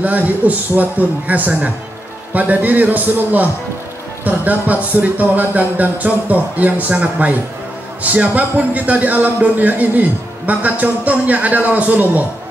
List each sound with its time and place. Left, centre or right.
0.0 s a man's voice: right